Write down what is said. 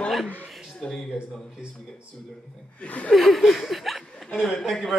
Just letting you guys know in case we get sued or anything. Anyway, thank you very